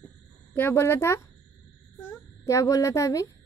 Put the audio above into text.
क्या बोला था? क्या बोला था अभी?